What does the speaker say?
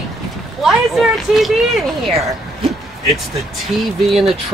Why is there a TV in here? It's the TV in the